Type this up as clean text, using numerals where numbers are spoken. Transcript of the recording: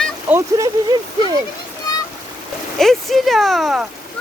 Oturabilirsin. Esila.